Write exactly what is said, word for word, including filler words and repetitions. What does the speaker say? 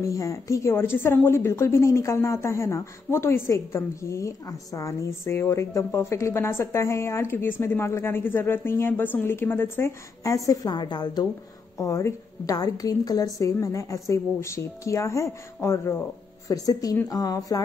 है, ठीक है। और जिसे रंगोली बिल्कुल भी नहीं निकालना आता है ना, वो तो इसे एकदम ही आसानी से और एकदम परफेक्टली बना सकता है यार, क्योंकि इसमें दिमाग लगाने की जरूरत नहीं है। बस उंगली की मदद से ऐसे फ्लावर डाल दो और dark green colour से मैंने ऐसे वो शेप किया है और फिर से तीन फ्लावर।